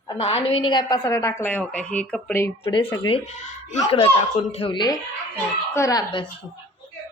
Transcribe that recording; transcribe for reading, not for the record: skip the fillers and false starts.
आणि अन्वीने काय पसारा टाकलाय हो काय, हे कपडे इपडे सगळे इकडं टाकून ठेवले. कर अभ्यास तू.